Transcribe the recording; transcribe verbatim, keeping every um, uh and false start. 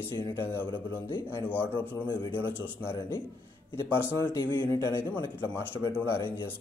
Unit అనేది available ఉంది. And wardrobes కూడా మీరు వీడియోలో చూస్తున్నారండి. ఇది personal TV unit అనేది మనకి ఇట్లా మాస్టర్ బెడ్రూమ్లో అరేంజ్ చేసుకున్నారు.